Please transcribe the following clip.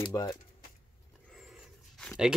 But again,